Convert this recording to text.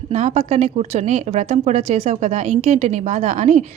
నా పక్కనే కూర్చొని వ్రతం కూడా చేసావు కదా, ఇంకేంటి నీ బాధ అని.